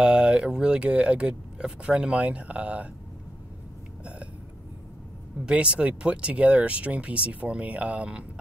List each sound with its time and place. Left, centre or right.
0.0 s speech: centre
4.0 s hiccup: centre
5.4 s speech: centre